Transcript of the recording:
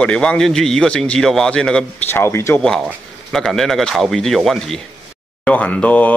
你放进去一个星期都发现那个草皮做不好啊，那肯定那个草皮就有问题。有很多。